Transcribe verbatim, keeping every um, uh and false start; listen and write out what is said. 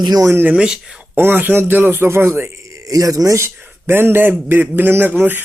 Oyun demiş. Ondan sonra The Last of Us yazmış. Ben de benim aklıma.